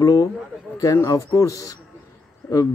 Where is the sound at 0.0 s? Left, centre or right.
Left.